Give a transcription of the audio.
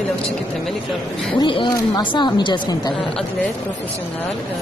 Լավ չգիտեմ, էլի կարող եմ։ Ուրի, ասա միջազգային տարբերակ։ Ատլետ, պրոֆեսիոնալ։